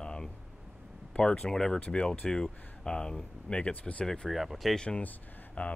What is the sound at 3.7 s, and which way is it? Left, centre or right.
Speech, left.